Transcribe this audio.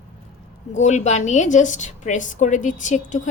গোল বানিয়ে just press করে দিচ্ছি একটুখানি।